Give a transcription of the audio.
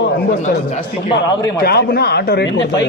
ಅನುಭವಿಸ್ತಾರೆ sir. ತುಂಬಾ robbery. ಕ್ಯಾಬ್ನ auto rate ಕೊಡ್ತಾರೆ.